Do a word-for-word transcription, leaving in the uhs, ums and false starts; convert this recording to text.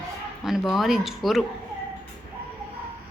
ಅವನು ಭಾರಿ ಜೋರು.